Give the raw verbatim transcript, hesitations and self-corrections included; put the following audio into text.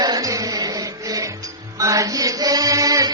மயிலே.